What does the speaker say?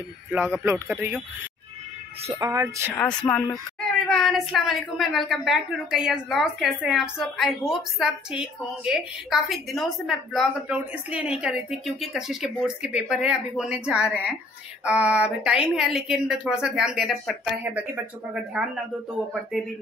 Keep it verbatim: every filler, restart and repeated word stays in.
Blog upload कर रही हूँ। सो, आज आसमान में एवरीवन अस्सलाम वालेकुम and welcome back to Ruqaiya's vlogs। कैसे हैं आप सब? I hope सब ठीक होंगे। काफ़ी दिनों से मैं ब्लॉग अपलोड इसलिए नहीं कर रही थी क्योंकि कशिश के बोर्ड्स के पेपर है, अभी होने जा रहे हैं। अभी टाइम है लेकिन थोड़ा सा ध्यान देना पड़ता है, बाकी बच्चों को अगर ध्यान ना दो तो वो पढ़ते भी।